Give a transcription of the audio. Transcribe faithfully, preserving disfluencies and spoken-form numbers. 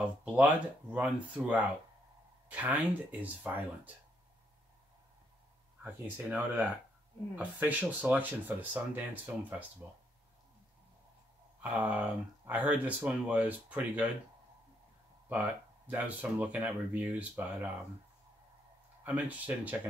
Of blood run throughout. Kind is violent. How can you say no to that? Mm. Official selection for the Sundance Film Festival. Um, I heard this one was pretty good, but that was from looking at reviews. But um, I'm interested in checking.